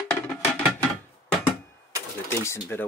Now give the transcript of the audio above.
With a decent bit of